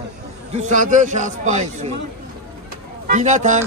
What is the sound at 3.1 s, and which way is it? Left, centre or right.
Speech, right.